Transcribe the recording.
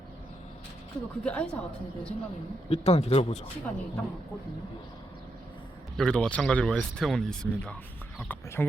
그러니까 그게 I사 같은데 내 생각에는. 일단 기다려보자. 시간이 딱 맞거든요. 여기도 마찬가지로 에스테온이 있습니다. 아까 현금.